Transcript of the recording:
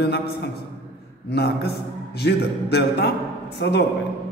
ناقص 5 ناقص جذر دلتا 49.